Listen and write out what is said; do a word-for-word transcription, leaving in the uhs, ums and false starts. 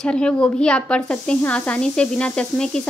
हैं वो भी आप पढ़ सकते हैं आसानी से बिना चश्मे के।